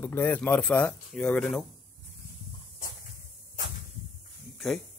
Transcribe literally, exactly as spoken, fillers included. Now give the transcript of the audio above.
Glass modified, you already know. Okay.